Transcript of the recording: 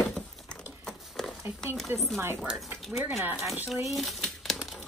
I think this might work. We're gonna actually